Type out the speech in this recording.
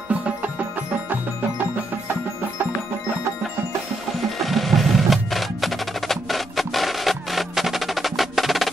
(no speech)